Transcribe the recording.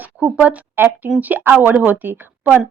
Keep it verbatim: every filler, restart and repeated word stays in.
खूपच ॲक्टिंगची आवड होती, पण.